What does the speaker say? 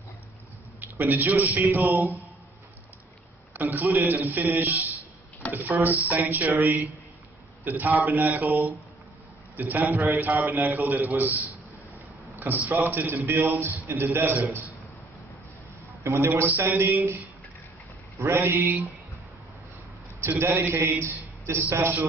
When the Jewish people concluded and finished the first sanctuary, the tabernacle, the temporary tabernacle that was constructed and built in the desert. And when they were standing ready to dedicate this special